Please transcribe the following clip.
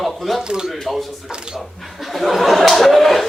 아마 고등학교를 나오셨을 겁니다.